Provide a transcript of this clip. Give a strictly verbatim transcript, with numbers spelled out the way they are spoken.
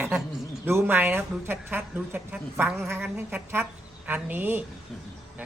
ดูใหม่นะครับ ดูชัดๆ ดูชัดๆ ฟังกันให้ชัดๆ อันนี้นะ